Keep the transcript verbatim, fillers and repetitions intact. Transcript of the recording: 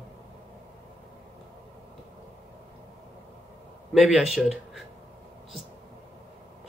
Maybe I should. Just.